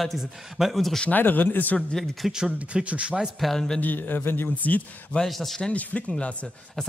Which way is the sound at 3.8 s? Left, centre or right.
Left.